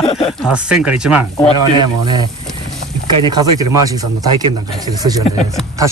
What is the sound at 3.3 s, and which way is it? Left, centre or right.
Speech, centre.